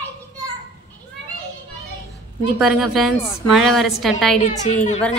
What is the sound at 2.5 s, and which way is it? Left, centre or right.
A woman's voice, centre.